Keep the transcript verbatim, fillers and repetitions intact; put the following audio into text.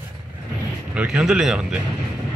왜 이렇게 흔들리냐 근데.